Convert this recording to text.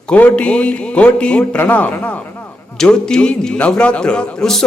कोटी कोटी प्रणाम। ज्योति नवरात्र उत्सव।